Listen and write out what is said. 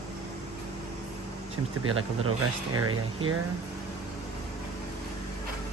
Seems to be like a little rest area here.